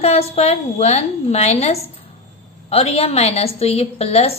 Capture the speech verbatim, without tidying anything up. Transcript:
का square one minus और यह माइनस तो ये प्लस।